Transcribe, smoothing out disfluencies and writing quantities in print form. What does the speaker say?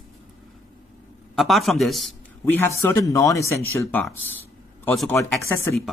Apart from this, we have certain non-essential parts, also called accessory parts.